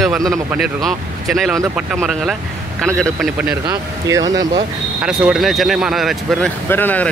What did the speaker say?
வந்து நம்ம பண்ணிகிட்ருக்கோம். சென்னையில் வந்து பட்டை மரங்களை கணக்கெடுப்பு பண்ணியிருக்கோம். இதை வந்து நம்ம அரசு உடனே சென்னை மாநகராட்சி பெருநகர.